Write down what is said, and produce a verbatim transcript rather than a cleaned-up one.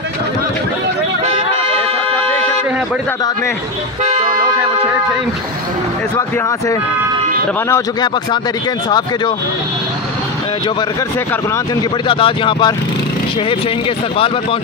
इस वक्त आप देख सकते हैं बड़ी तादाद में जो लोग हैं वो शोएब शाहीन इस वक्त यहाँ से रवाना हो चुके हैं। पाकिस्तान तहरीक इंसाफ के जो जो वर्कर थे, कारकुनान थे, उनकी बड़ी तादाद यहाँ पर शोएब शाहीन के इस्तकबाल पर पहुँच।